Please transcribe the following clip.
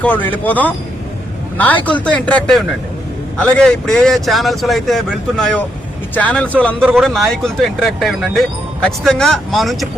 వాళ్ళు వెళ్ళిపోదాం, నాయకులతో ఇంటరాక్ట్ అయి ఉండండి. అలాగే ఇప్పుడు ఏ ఏ ఛానల్స్లో అయితే వెళ్తున్నాయో ఈ ఛానల్స్ వాళ్ళందరూ కూడా నాయకులతో ఇంటరాక్ట్ అయి ఉండండి. ఖచ్చితంగా మా నుంచి.